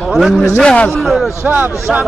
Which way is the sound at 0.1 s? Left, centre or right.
Centre.